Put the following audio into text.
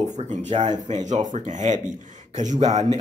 Freaking Giant fans, y'all freaking happy because you got